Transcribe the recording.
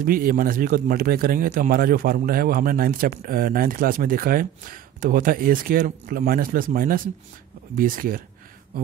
B, A minus B को multiply करेंगे तो हमारा जो फार्मूला है वो हमने नाइन्थ क्लास में देखा है, तो होता है a square minus plus minus b square।